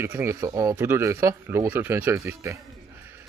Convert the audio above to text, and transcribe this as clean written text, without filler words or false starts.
이렇게 생겼어. 불도저에서 로봇으로 변신할 수 있을 때.